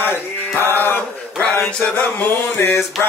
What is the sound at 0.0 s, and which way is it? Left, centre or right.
Mantra, left.